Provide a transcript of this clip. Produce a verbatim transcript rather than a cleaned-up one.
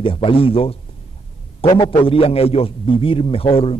Desvalidos, ¿cómo podrían ellos vivir mejor?